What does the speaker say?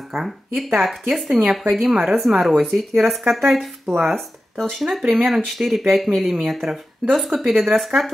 Итак, тесто необходимо разморозить и раскатать в пласт толщиной примерно 4-5 мм. Доску перед раскатыванием